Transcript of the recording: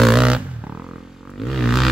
(no speech)